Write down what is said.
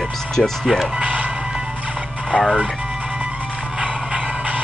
Just yet. Arg.